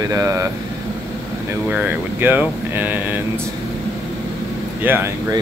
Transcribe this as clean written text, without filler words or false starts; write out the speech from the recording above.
I knew where it would go, and yeah, I engraved.